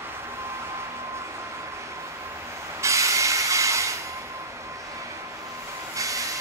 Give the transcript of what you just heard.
(no speech)